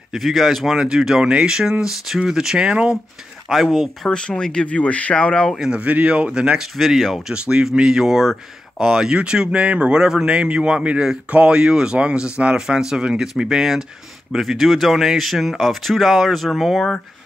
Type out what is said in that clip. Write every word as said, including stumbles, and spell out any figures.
If you guys want to do donations to the channel, I will personally give you a shout out in the video, the next video. Just leave me your uh, YouTube name or whatever name you want me to call you, as long as it's not offensive and gets me banned. But if you do a donation of two dollars or more,